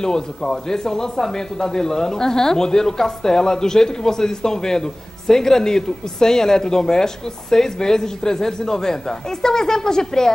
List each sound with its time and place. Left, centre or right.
0.0 s speech: centre